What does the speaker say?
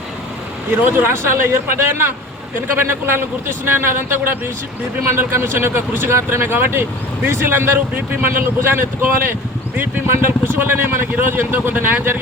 ఈరోజు రాష్ట్రాల్లో ఏర్పడ్డాయన్నా, వెనుకబడిన కులాలను గుర్తిస్తున్నాయన్న అదంతా కూడా బీపీ మండల్ కమిషన్ యొక్క కృషి మాత్రమే. కాబట్టి బీసీలందరూ బీపీ మండల్ భుజాన్ని ఎత్తుకోవాలి. బీపీ మండల్ కృషి వల్లనే మనకి ఈరోజు ఎంతో కొంత న్యాయం జరిగింది.